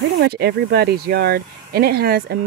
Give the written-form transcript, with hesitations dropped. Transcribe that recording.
Pretty much everybody's yard, and it has